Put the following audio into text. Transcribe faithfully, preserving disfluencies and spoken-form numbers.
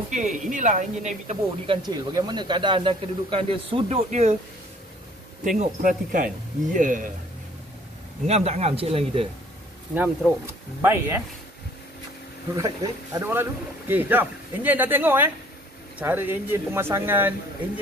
Okey, inilah enjin Navi Turbo di Kancil. Bagaimana keadaan dan kedudukan dia, sudut dia. Tengok, perhatikan. Ya. Ngam tak ngam Cik Lan kita? Ngam teruk. Baik eh. Alright, eh. Ada orang lalu? Okey, jom. Enjin dah tengok eh. Cara enjin pemasangan, enjin.